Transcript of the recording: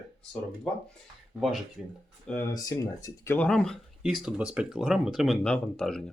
42. Важить він 17 кг і 125 кг витримує навантаження.